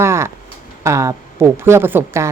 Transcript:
ว่า ปลูกเพื่อประสบการณ์